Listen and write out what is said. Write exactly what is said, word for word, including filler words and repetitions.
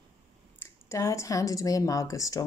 Dad handed me a mug of strong